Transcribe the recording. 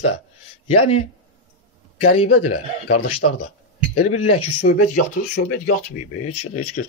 Yəni qəribədirlər, qardaşlar da. Elə bilirlər ki, söhbət yatır, söhbət yatmayıb, heç kəs.